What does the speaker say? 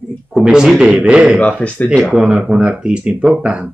come si deve, Va festeggiato. E con artisti importanti.